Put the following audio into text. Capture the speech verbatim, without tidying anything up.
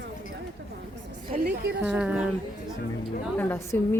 കണ്ടോ, സ്വിമ്മിങ്.